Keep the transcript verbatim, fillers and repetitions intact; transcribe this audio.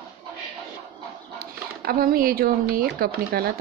अब हम ये जो हमने ये कप निकाला था।